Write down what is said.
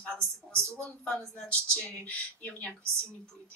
Това да се гласува, но това не значи, че имам някакви силни политически